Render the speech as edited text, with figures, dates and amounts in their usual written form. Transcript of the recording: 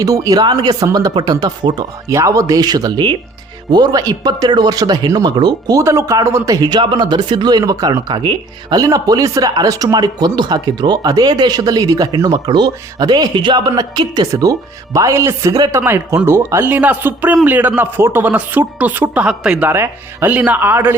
ಇದು ಇರಾನ್ಗೆ ಸಂಬಂಧಪಟ್ಟಂತ ಫೋಟೋ. ಯಾವ ದೇಶದಲ್ಲಿ ಓರ್ವ 22 ವರ್ಷದ ಹೆಣ್ಣು ಮಗಳು ಕೂದಲು ಕಾಡುವಂತೆ ಹಿಜಾಬನ್ನು ಧರಿಸಿದ್ಲು ಎನ್ನುವ ಕಾರಣಕ್ಕಾಗಿ ಅಲ್ಲಿನ ಪೊಲೀಸರ ಅರೆಸ್ಟ್ ಮಾಡಿ ಕೊಂದು ಹಾಕಿದ್ರು, ಅದೇ ದೇಶದಲ್ಲಿ ಇದೀಗ ಹೆಣ್ಣು ಮಕ್ಕಳು ಅದೇ ಹಿಜಾಬನ್ನ ಕಿತ್ತೆಸೆದು ಬಾಯಲ್ಲಿ ಸಿಗರೆಟ್ ಅನ್ನ ಇಟ್ಕೊಂಡು ಅಲ್ಲಿನ ಸುಪ್ರೀಂ ಲೀಡರ್ನ ಫೋಟೋವನ್ನು ಸುಟ್ಟು ಸುಟ್ಟು ಹಾಕ್ತಾ ಇದ್ದಾರೆ. ಅಲ್ಲಿನ ಆಡಳಿತ.